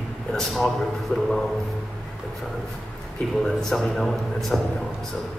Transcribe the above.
in a small group, let alone in front of people that some you know and some you don't. So.